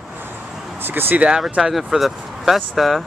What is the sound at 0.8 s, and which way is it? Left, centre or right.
Speech, right.